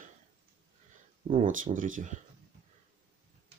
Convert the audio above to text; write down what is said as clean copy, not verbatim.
Ну вот, смотрите.